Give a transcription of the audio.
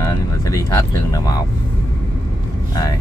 Chúng ta sẽ đi hết đường N1.